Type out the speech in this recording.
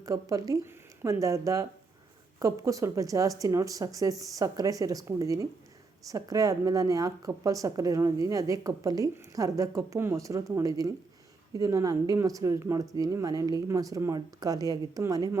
ಕಪ್ಪಲ್ಲಿ ಒಂದು ಅರ್ಧ ಕಪ್ಗೂ ಸ್ವಲ್ಪ ಜಾಸ್ತಿ ನೋಡಿ ಸಕ್ಕರೆ ಸೇರಿಸ್ಕೊಂಡಿದ್ದೀನಿ. ಸಕ್ಕರೆ ಆದಮೇಲೆ ನಾನು ಯಾವ ಕಪ್ಪಲ್ಲಿ ಸಕ್ಕರೆ ತೊಗೊಂಡಿದ್ದೀನಿ ಅದೇ ಕಪ್ಪಲ್ಲಿ ಅರ್ಧ ಕಪ್ಪು ಮೊಸರು ತೊಗೊಂಡಿದ್ದೀನಿ. ಇದು ನಾನು ಅಂಗಡಿ ಮೊಸರು ಯೂಸ್ ಮಾಡ್ತಿದ್ದೀನಿ. ಮನೆಯಲ್ಲಿ ಮೊಸರು ಮಾಡಿ ಖಾಲಿಯಾಗಿತ್ತು. ಮನೆ.